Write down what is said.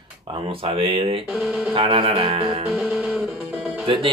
Vamos a ver. Tarararán.